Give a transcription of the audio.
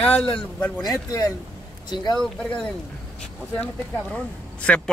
Al Balbonete, al chingado verga del... ¿Cómo se llama este cabrón?